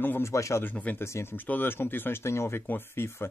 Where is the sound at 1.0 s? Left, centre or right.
Left.